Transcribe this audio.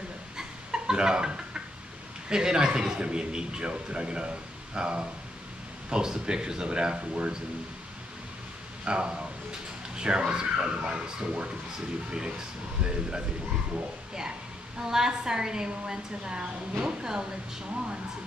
That and I think it's going to be a neat joke that I'm going to post the pictures of it afterwards and share them with some friends of mine that still work at the city of Phoenix that I think will be cool. Yeah. And last Saturday we went to the local lechon.